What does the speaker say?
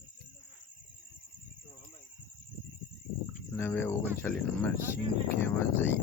અને હવે 39 નંબર સિંગ કહેવા જઈએ.